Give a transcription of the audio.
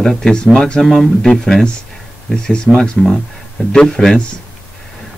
That is maximum difference. This is maximum difference.